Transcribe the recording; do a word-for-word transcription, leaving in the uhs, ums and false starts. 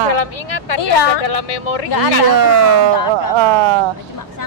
Dalam ingatan, Iya. nggak ada dalam memori. Nggak ada. Iya. Nggak ada. Heeh. Cuma.